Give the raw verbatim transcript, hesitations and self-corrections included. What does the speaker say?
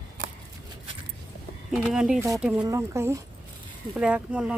ఇదిగోండి, ఇదొకటి ముళ్ళొంకాయ, బ్లాక్ ముళ్ళ.